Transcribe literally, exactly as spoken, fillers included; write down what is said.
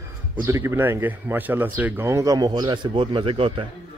उधर की बनाएंगे। माशाल्लाह से गाँव का माहौल वैसे बहुत मज़े का होता है।